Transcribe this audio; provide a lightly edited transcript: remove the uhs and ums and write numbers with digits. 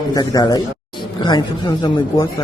I tak dalej. Kochani, przepraszam za mój głos.